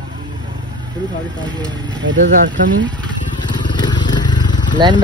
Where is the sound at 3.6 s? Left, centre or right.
Centre.